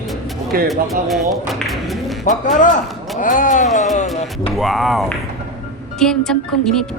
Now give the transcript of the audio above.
오케이, 바까고. 바꿔라! 아, 와우. DM.com 님이.